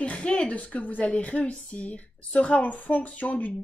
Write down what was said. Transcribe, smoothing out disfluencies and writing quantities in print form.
Degré de ce que vous allez réussir sera en fonction du